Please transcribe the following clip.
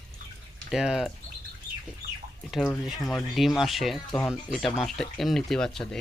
এটার যে সময় ডিম আসে তখন এটা মাছটা এমনিতেই বাচ্চা দেয়।